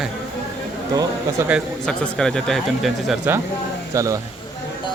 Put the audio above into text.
आहे तो कसं काय सक्सेस करायचा, त्या हेतून त्यांची चर्चा चालू आहे.